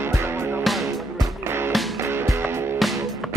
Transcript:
Давай, давай, на друге місце.